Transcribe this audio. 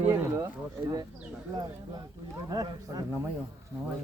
নামাইও।